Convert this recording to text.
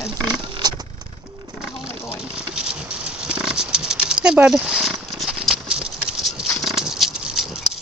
See? Where the hell am I going? Hi, bud.